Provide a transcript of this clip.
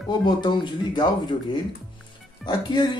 O botão de ligar o videogame. Aqui a gente